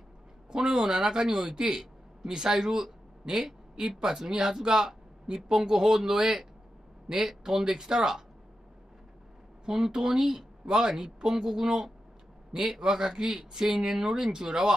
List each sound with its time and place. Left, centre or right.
0.5 s speech: centre
7.6 s speech: right
9.7 s speech: centre